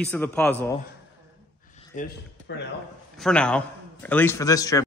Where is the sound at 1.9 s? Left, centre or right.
Left.